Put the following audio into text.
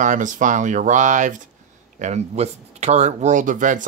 Time has finally arrived, and with current world events,